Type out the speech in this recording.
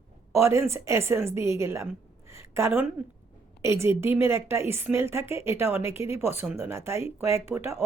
Orange essence দিয়ে গেলাম, কারণ এই যে ডিমের একটা স্মেল থাকে, এটা অনেকেরই পছন্দ না, তাই কয়েক ফোঁটা।